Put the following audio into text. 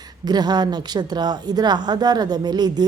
ಗ್ರಹ, ನಕ್ಷತ್ರ ಇದರ ಆಧಾರದ ಮೇಲೆ.